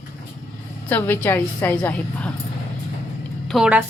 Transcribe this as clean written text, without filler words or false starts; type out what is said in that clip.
44 size आहे पहा. थोडासा.